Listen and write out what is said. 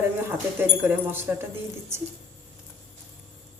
আমি হাতে তৈরি করে মশলাটা দিয়ে দিচ্ছি।